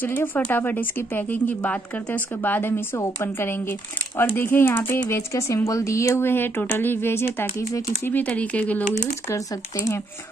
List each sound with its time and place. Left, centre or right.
0.0 s speech: left
5.3 s speech: left
6.2 s speech: left
8.1 s speech: left